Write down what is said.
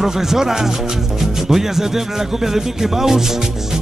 Profesora. Doña Septiembre, la cumbia de Mickey Mouse.